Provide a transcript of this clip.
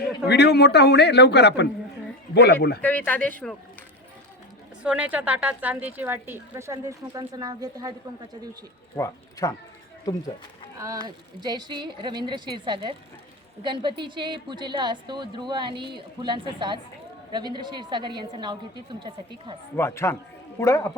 Video मोठा होऊ नये, लवकर आपण बोला बोला. कविता देशमुख. सोन्याच्या ताटात चांदीची वाटी, प्रशांत देशमुखांचं नाव घेते हळदी कुंकाच्या दिवशी. वा, छान. तुमचं? जयश्री रवींद्र क्षीरसागर. गणपतीचे पूजेला असतो ध्रुव आणि फुलांचा साज. रवींद्र क्षीरसागर यांचं नाव घेते तुमच्यासाठी खास. वा, छान. पुढं आपण.